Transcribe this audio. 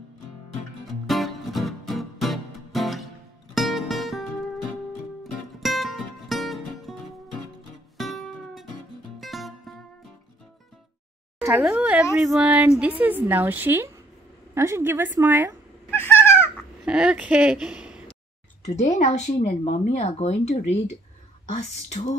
Hello everyone, this is Naushin. Naushin, give a smile. Okay. Today Naushin and Mommy are going to read a story.